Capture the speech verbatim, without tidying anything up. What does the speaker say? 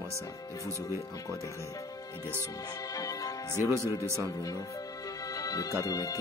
Ça et vous aurez encore des rêves et des songes. zéro zéro deux cent vingt-neuf, le quatre-vingt-quinze.